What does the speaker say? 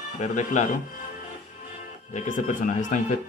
Verde claro, ya que este personaje está infectado.